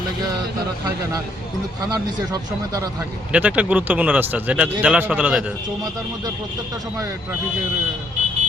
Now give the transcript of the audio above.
লেগে তারা থাকে না, কিন্তু থানার নিচে সবসময় তারা থাকে। এটা তো একটা গুরুত্বপূর্ণ রাস্তা যেটা জেলা হাসপাতালে যাইতে। চৌমাথার মধ্যে প্রত্যেকটা সময় ট্রাফিকের।